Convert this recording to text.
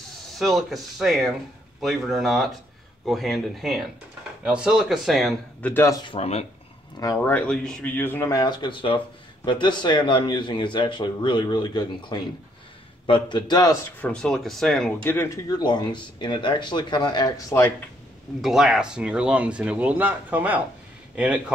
Silica sand, believe it or not, go hand in hand. Now silica sand, the dust from it, now rightly you should be using a mask and stuff, but this sand I'm using is actually really, really good and clean. But the dust from silica sand will get into your lungs, and it actually kind of acts like glass in your lungs, and it will not come out. And it